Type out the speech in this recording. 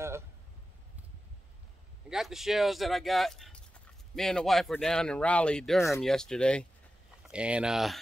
I got the shells that I got. Me and the wife were down in Raleigh, Durham yesterday, and